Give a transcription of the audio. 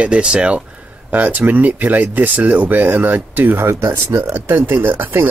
Get this out to manipulate this a little bit, and I do hope that's not, I don't think that, I think.